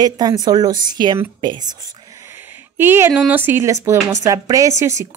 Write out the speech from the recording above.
Tan solo 100 pesos. Y en uno sí les puedo mostrar precios y